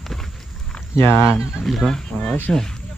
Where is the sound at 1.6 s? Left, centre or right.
Centre.